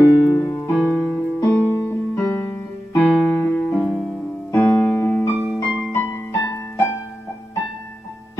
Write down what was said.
(no speech)